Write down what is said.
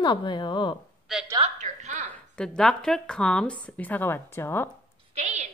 봐요. The doctor comes. The doctor comes. 의사가 왔죠. Stay in.